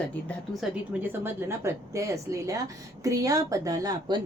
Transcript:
साधित. धातू साधित म्हणजे समजलं ना, प्रत्यय असलेल्या क्रियापदाला आपण.